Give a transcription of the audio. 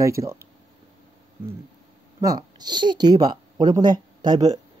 ないけど。うん。まあ、強いて言えば、俺もね、だいぶ。